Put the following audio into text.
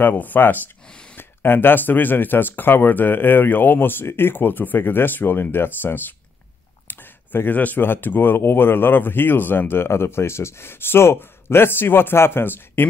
Travel fast. And that's the reason it has covered the area almost equal to Fegerdasfjall in that sense. Fagradalsfjall had to go over a lot of hills and other places. So let's see what happens.